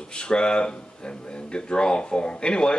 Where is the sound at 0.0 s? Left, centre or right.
Left.